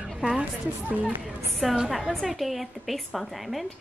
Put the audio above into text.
Fast asleep. So that was our day at the baseball diamond.